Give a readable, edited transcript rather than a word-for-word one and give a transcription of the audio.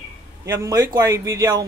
Em mới quay video.